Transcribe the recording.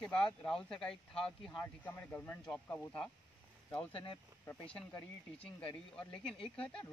के बाद राहुल सर का एक था कि हाँ ठीक है, हमारे गवर्नमेंट जॉब का वो था। राहुल सर ने प्रिपरेशन करी, टीचिंग करी, और लेकिन एक है।